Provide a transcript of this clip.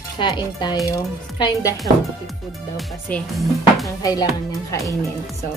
Kain tayo. Kinda healthy food daw kasi ang kailangan niyang kainin. So,